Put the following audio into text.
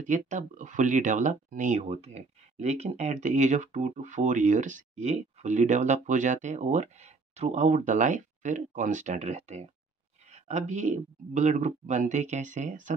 ये तब fully develop नहीं होते हैं, लेकिन at the age of 2 to 4 years ये फुल्ली डेवलप हो जाते हैं और थ्रू आउट the life फिर कांस्टेंट रहते हैं। अब ये ब्लड ग्रुप बनते कैसे हैं?